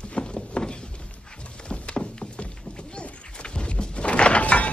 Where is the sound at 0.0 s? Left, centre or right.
Left.